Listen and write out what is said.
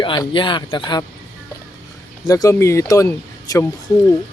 อ่านยากนะครับ แล้วก็มีต้นชมพู่